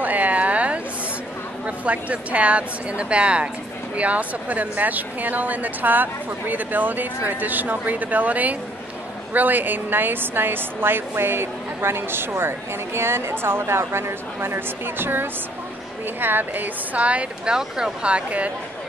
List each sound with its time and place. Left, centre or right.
0.0 s a sound: right
1.9 s a woman's voice: right
17.5 s speech: centre
18.1 s speech: right